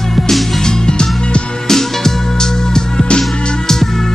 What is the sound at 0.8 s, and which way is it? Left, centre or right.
Music, centre.